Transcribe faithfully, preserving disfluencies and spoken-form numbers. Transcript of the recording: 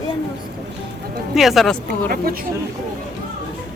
Я зараз повернуся.